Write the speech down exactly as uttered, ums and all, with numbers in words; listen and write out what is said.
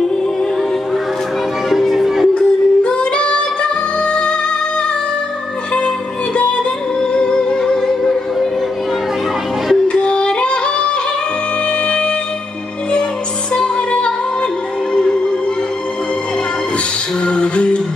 गुनगुनाता है गगन, गा रहा है ये सारा आलम।